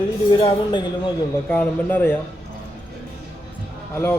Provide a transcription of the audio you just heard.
20 gram ഉണ്ടെങ്കിലും നോക്കിയുള്ളൂ, കാണുമ്പോൾ തന്നെ അറിയാം. ആ.